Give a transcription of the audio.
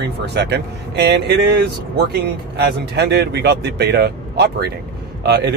For a second, and it is working as intended. We got the beta operating. It